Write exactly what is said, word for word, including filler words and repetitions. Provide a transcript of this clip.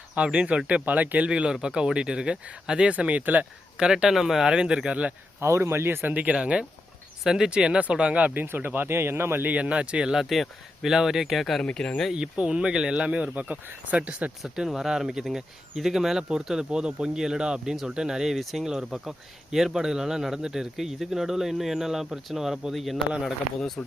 அப்படின்னு சொல்லிட்டு பல கேள்விகள் ஒரு பக்கம் ஓடிட்டு இருக்கு. அதே சமயத்தில் கரெக்டாக நம்ம அரவிந்த் இருக்கார்ல, அவர் மல்லியை சந்திக்கிறாங்க. சந்தித்து என்ன சொல்கிறாங்க அப்படின்னு சொல்லிட்டு பார்த்தீங்கன்னா, என்ன மல்லி என்னாச்சு எல்லாத்தையும் விலாவாரியாக கேட்க ஆரம்பிக்கிறாங்க. இப்போ உண்மைகள் எல்லாமே ஒரு பக்கம் சட்டு சட்டு சட்டுன்னு வர ஆரம்பிக்குதுங்க. இதுக்கு மேலே பொறுத்தது போதும், பொங்கி எழுடா அப்படின்னு சொல்லிட்டு நிறைய விஷயங்கள் ஒரு பக்கம் ஏற்பாடுகளெல்லாம் நடந்துட்டு இருக்குது. இதுக்கு நடுவில் இன்னும் என்னெல்லாம் பிரச்சனை வரப்போகுது, என்னெல்லாம் நடக்க போகுதுன்னு சொல்லிட்டு.